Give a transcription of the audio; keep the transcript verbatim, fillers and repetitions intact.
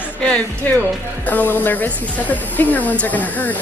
Yeah, I have two. I'm a little nervous. He said that the finger ones are gonna hurt.